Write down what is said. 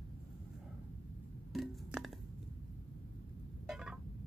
(no speech)